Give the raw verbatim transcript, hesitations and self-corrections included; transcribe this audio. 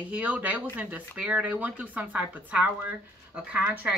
Healed. They was in despair. They went through some type of tower, a contract.